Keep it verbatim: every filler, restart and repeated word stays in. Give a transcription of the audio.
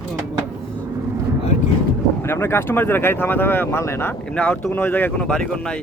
আর কি। মানে আপনার কাস্টমার যারা গাড়ি থামা থামা মাল নেয় না, এমনি আর তো কোনো ওই জায়গায় কোনো বাড়িঘর নাই।